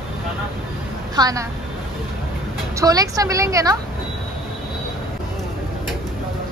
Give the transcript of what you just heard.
खाना छोले एक्स्ट्रा मिलेंगे ना?